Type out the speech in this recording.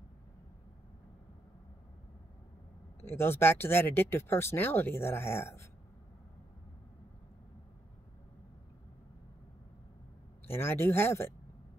It goes back to that addictive personality that I have. And I do have it.